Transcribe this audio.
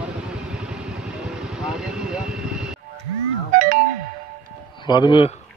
बाद में।